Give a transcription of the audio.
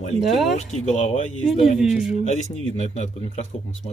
Маленькие ножки и голова есть. да, Я не вижу. А здесь не видно, это надо под микроскопом смотреть.